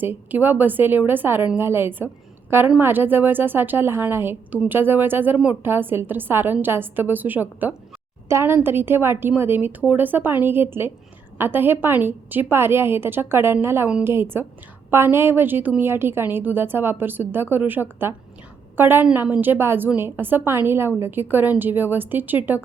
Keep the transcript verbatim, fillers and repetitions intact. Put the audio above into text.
किंवा बसेल एवढं सारण घालायचं, कारण माझ्याजवळचा साचा लहान आहे, तुमच्याजवळचा जर मोठा असेल तर सारण जास्त बसू शकतं. त्यानंतर इथे वाटीमध्ये मी थोडंसं पाणी घेतले. आता हे पाणी जी पारी आहे त्याच्या कडांना लावून घ्यायचं. पाण्याऐवजी तुम्ही या ठिकाणी दुधाचा वापरसुद्धा करू शकता. कडांना म्हणजे बाजूने असं पाणी लावलं की करंजी व्यवस्थित चिटकते.